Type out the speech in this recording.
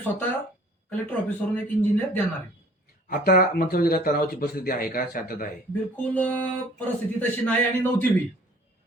स्वतः कलेक्टर ऑफिसवरून एक इंजिनियर देणार आहे. आता मंचरमध्ये काय तणावाची परिस्थिती आहे का, शांतता आहे? बिलकुल परिस्थिती तशी नाही आणि नव्हती बी.